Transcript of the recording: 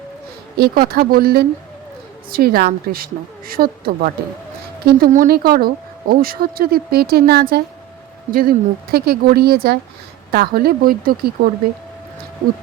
এ কথা বললেন। শ্রীরামকৃষ্ণ, সত্য বটে, কিন্তু মনে করো ঔষধ যদি পেটে না যায়, যদি মুখ থেকে গড়িয়ে যায়, তাহলে বৈদ্য কি করবে?